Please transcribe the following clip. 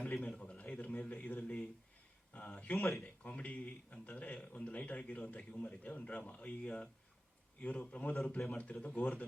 Family ಮೇಲೆ ಹೋಗಲ್ಲ. ಇದ್ರ ಮೇಲೆ ಇದರಲ್ಲಿ ಹ್ಯೂಮರ್ ಇದೆ. ಕಾಮಿಡಿ ಅಂತಂದರೆ ಒಂದು ಲೈಟ್ ಆಗಿರುವಂಥ ಹ್ಯೂಮರ್ ಇದೆ, ಒಂದು ಡ್ರಾಮಾ. ಈಗ ಇವರು ಪ್ರಮೋದ್ ಅವರು ಪ್ಲೇ ಮಾಡ್ತಿರೋದು ಗೋವರ್ಧನ್.